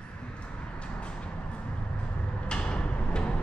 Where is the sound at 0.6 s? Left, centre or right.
Left.